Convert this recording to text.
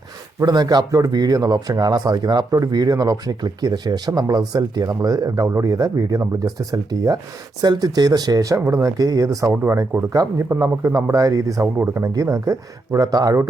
ഇവിടെ നിങ്ങൾക്ക് upload video എന്നുള്ള ഓപ്ഷൻ കാണാൻ സാധിക്കുന്നത്. അപ്ലോഡ് വീഡിയോ എന്നുള്ള ഓപ്ഷനിൽ ക്ലിക്ക് ചെയ്ത ശേഷം നമ്മളത് സെലക്ട് ചെയ്യുക. നമ്മൾ ഡൗൺലോഡ് ചെയ്ത വീഡിയോ നമ്മൾ ജസ്റ്റ് സെലക്ട് ചെയ്യുക. സെലക്ട് ചെയ്ത ശേഷം ഇവിടെ നിങ്ങൾക്ക് ഏത് സൗണ്ട് വേണമെങ്കിൽ കൊടുക്കാം. ഇനിയിപ്പം നമുക്ക് നമ്മുടെ ആ രീതി സൗണ്ട് കൊടുക്കണമെങ്കിൽ നിങ്ങൾക്ക് ഇവിടെ താഴോട്ട്.